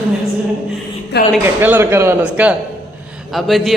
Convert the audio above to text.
કારણ કે કલર કરવાનો છે કા આ બધી.